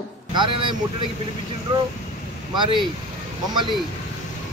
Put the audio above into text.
కార్యాలయం ముట్టడికి పిలిపించిండ్రు. మరి మమ్మల్ని.